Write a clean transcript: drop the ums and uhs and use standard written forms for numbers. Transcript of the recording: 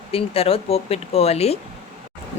దీనికి తర్వాత పోపు పెట్టుకోవాలి.